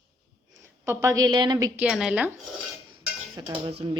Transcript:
पप्पा गेले आहे ना बिक्की आणायला सकाळपासून.